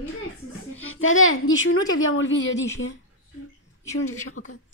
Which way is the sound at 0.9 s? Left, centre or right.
Left.